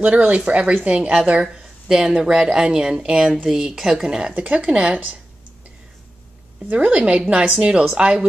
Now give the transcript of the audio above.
Literally for everything other than the red onion and the coconut. The coconut, they really made nice noodles. I